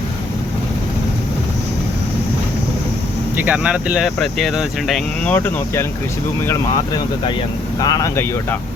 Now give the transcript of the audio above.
ഈ കർണാടകത്തിലെ പ്രത്യേകത എന്ന് വെച്ചിട്ടുണ്ടെങ്കിൽ എങ്ങോട്ട് നോക്കിയാലും കൃഷിഭൂമികൾ മാത്രമേ നമുക്ക് കാണാൻ കഴിയൂ കേട്ടോ.